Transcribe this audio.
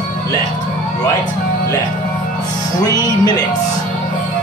Left, right, left. 3 minutes.